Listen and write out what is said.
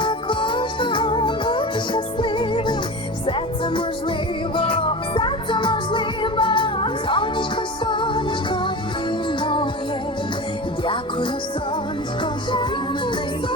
Кожного бути щасливим, все це можливо, все це можливо. Сонечко, сонечко, ти моє. Дякую, сонечко, що ти мене.